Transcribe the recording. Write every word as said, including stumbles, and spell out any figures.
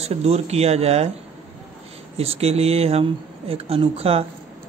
से दूर किया जाए, इसके लिए हम एक अनोखा।